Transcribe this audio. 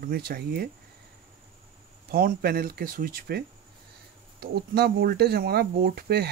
में चाहिए front panel के स्विच पे, तो उतना वोल्टेज हमारा बोर्ड पे।